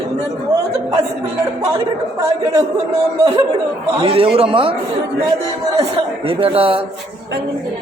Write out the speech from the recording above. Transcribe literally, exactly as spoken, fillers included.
నేను రోజు పసిపిల్లడు పాగినట్టు పాగాడు నా మనవడు. మీది ఏ ఊరమ్మా? నాది ఊరే సార్. ఏ పేట?